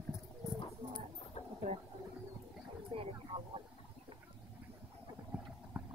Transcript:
Varför det? Det är lite allvarligt.